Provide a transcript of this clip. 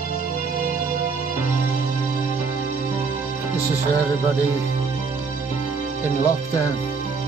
This is for everybody in lockdown.